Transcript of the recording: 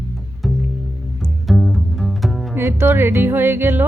এই তো রেডি হয়ে গেল।